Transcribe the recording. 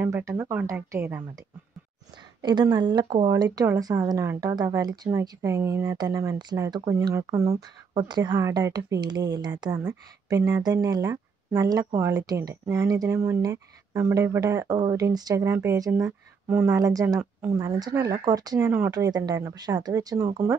പെട്ടെന്ന് കോൺടാക്റ്റ് ചെയ്താൽ മതി. ഇത് നല്ല ക്വാളിറ്റി ഉള്ള സാധനമാണ് കേട്ടോ. അത് വലിച്ചു നോക്കി കഴിഞ്ഞ് കഴിഞ്ഞാൽ തന്നെ മനസ്സിലായത് കുഞ്ഞുങ്ങൾക്കൊന്നും ഒത്തിരി ഹാർഡായിട്ട് ഫീൽ ചെയ്യില്ലാത്തതാണ്. പിന്നെ അത് തന്നെയല്ല, നല്ല ക്വാളിറ്റി ഉണ്ട്. ഞാനിതിന് മുന്നേ നമ്മുടെ ഇവിടെ ഒരു ഇൻസ്റ്റാഗ്രാം പേജിൽ നിന്ന് മൂന്നാലഞ്ചെണ്ണമല്ല, കുറച്ച് ഞാൻ ഓർഡർ ചെയ്തിട്ടുണ്ടായിരുന്നു. പക്ഷെ അത് വെച്ച് നോക്കുമ്പോൾ.